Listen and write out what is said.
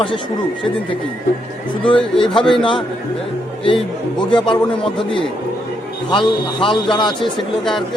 মাসে শুরু সেদিন থেকেই। শুধু এইভাবেই না, এই বগিয়া পার্বণের মধ্য দিয়ে হাল হাল যারা আছে সেগুলোকে আর।